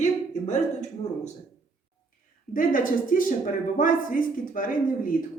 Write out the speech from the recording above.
І мерзнуть в морози. Де найчастіше перебувають свійські тварини влітку?